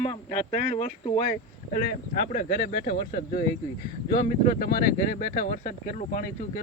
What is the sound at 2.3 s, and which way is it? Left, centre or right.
Speech, left.